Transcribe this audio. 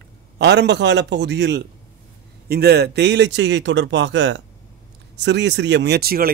ஆரம்பகால பகுதியில் இந்த தேயிலை செய்கை தொடர்பாக சிறிய சிறிய முயற்சிகளை